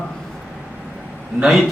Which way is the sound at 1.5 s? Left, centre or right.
Centre.